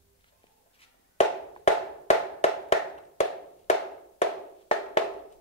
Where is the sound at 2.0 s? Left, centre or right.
Left.